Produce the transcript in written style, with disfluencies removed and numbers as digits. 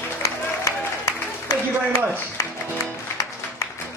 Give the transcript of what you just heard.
Thank you very much.